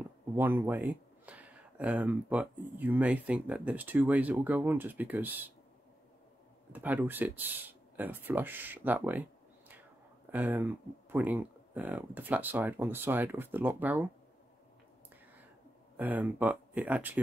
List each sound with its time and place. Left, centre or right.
0.4 s speech: centre
6.7 s speech: centre
16.0 s speech: centre